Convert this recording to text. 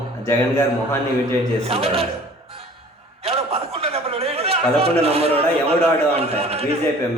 జగన్ గారి మొహాన్ని ఇమిటేట్ చేస్తున్నారు. 11 నంబర్ కూడా ఎవడు ఆడు అంట బీజేపీ.